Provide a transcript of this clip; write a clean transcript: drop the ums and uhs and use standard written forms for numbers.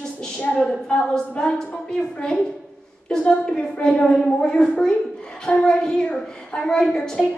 Just the shadow that follows the body. Don't be afraid. There's nothing to be afraid of anymore. You're free. I'm right here. I'm right here. Take